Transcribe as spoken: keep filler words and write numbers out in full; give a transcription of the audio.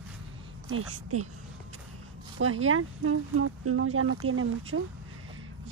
Este, pues ya no, no, no, ya no tiene mucho.